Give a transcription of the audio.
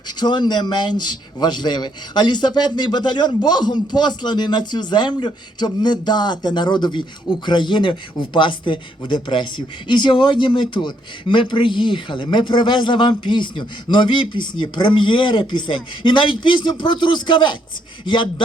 Що не менш важливе. А лісапетний батальйон Богом посланий на цю землю, щоб не дати народові України впасти в депресію. І сьогодні ми тут, ми приїхали, ми привезли вам пісню, нові пісні, прем'єри пісень і навіть пісню про Трускавець. Я